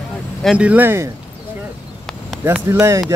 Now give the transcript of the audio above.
And the land. That's the land, guys.